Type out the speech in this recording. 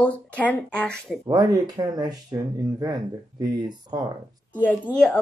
Ken Ashton. Why did Ken Ashton invent these cars? The idea.